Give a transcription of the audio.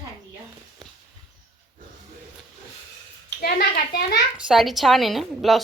त्यांना का त्यांना. साडी छान आहे ना? ब्लाऊज.